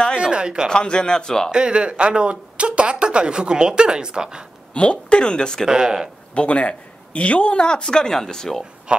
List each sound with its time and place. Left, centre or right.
0.2 s a sound: centre
0.7 s speech: centre
1.5 s speech: right
4.7 s speech: left
5.7 s speech: centre
6.3 s speech: left